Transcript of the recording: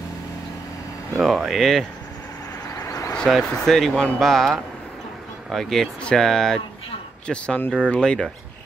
Oh yeah. So for 31 baht, I get just under a litre.